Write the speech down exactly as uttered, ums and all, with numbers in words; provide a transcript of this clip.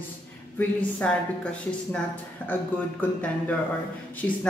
Really sad because she's not a good contender or she's not.